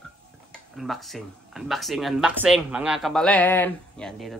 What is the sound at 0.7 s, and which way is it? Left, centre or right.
Speech, centre.